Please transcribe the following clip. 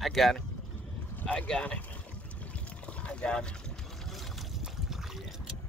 I got him. I got him. I got him. Yeah.